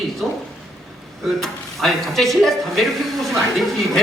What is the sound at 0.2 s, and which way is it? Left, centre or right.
Speech, centre.